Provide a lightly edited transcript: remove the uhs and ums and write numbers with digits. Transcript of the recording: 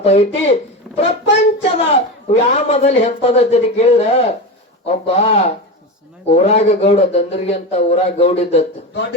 ಐತಿ. ಪ್ರಪಂಚದ ವ್ಯಾಮದಲ್ಲಿ ಎಂತದೈತಿ ಕೇಳಿದ್ರ, ಒಬ್ಬ ಊರಾಗ ಗೌಡ, ದಂದ್ರಿಗೆ ಅಂತ ಊರಾಗ ಗೌಡ ಇದ್ದತ್. ದೊಡ್ಡ.